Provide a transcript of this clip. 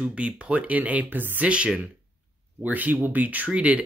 To be put in a position where he will be treated